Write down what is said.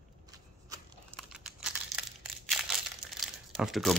I have to go